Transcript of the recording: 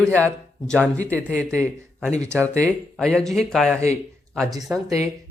तेवढ्यात जान्हवी तेथे येते आणि विचारते, आई आजी, हे काय आहे? आजी सांगते.